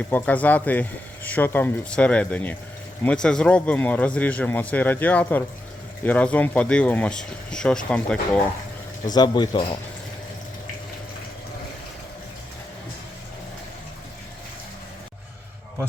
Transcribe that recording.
І показати, що там всередині. Ми це зробимо, розріжемо цей радіатор і разом подивимось, що ж там такого забитого.